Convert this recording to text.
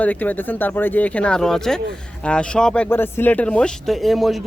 দেখতে পাইতেছেন। তারপরে যে এখানে আরো আছে, সব একবারে সিলেটের মহিষ। তো এই মহিষ।